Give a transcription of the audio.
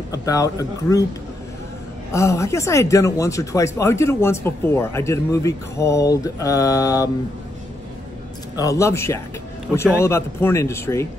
About a group. Oh, I guess I had done it once or twice, but I did it once before. I did a movie called Love Shack, which is all about the porn industry.